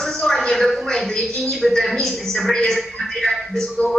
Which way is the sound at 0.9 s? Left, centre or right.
Centre.